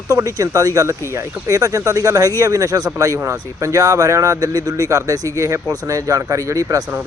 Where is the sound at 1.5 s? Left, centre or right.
Right.